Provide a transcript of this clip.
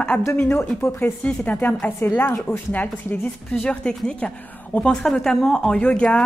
Abdominaux hypopressif est un terme assez large au final parce qu'il existe plusieurs techniques. On pensera notamment en yoga,